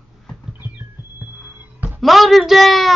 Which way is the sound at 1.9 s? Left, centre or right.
Centre.